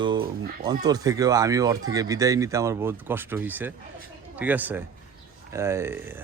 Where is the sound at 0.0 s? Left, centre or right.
Centre.